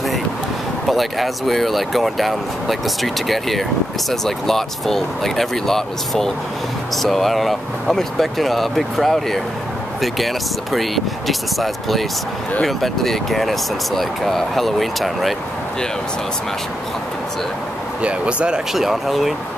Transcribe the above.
But like as we were like going down like the street to get here, it says like lots full. Like every lot was full. So I don't know. I'm expecting a big crowd here. The Agganis is a pretty decent sized place. Yeah. We haven't been to the Agganis since like Halloween time, right? Yeah, we saw Smashing Pumpkins there. Yeah, was that actually on Halloween?